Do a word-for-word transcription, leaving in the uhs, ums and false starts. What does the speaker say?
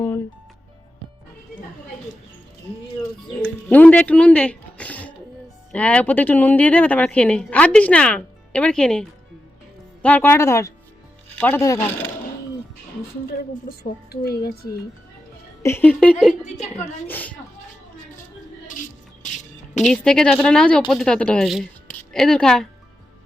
নুন দে, একটু নুন দে। হ্যাঁ, উপর দিয়ে একটু নুন দিয়ে দেবে, তারপর খেয়ে নে। আর দিস না, এবার খেয়ে নে। ধর কড়াটা ধর, কড়াটা ধরে খা। রসুনটা দেখো পুরো শক্ত হয়ে গেছে। নিচ থেকে যতটা না হয়েছে ওপর দিয়ে ততটা হয়েছে। এই দূর খা।